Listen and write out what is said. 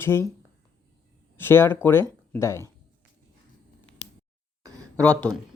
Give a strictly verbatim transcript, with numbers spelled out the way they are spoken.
Share করে দেয়। রতন।